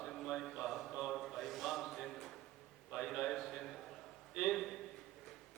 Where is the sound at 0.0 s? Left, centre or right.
Centre.